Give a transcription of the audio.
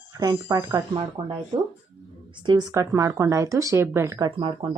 Front part cut ಮಾಡ್ಕೊಂಡಾಯಿತು, sleeves cut ಮಾಡ್ಕೊಂಡಾಯಿತು, shape belt cut ಮಾಡ್ಕೊಂಡು.